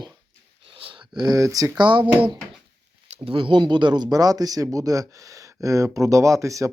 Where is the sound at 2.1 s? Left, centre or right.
Centre.